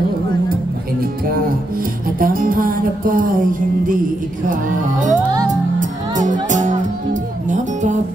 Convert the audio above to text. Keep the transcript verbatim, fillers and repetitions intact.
Makinig ka, at ang hanap ay hindi ikaw. Napap